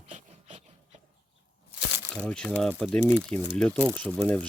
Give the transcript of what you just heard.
Короче, надо подиміть їм в льоток, щоб вони вже.